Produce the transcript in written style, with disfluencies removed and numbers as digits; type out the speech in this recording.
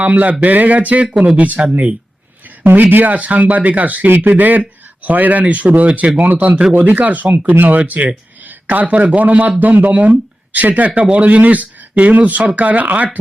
মামলা বেড়ে গেছে, কোনো বিচার নেই। মিডিয়া, সাংবাদিক আর শিল্পীদের হয়রানি শুরু হয়েছে, গণতান্ত্রিক অধিকার সংকীর্ণ হয়েছে। তারপরে গণমাধ্যম দমন, সেটা একটা বড় জিনিস। ইউনূস সরকার 8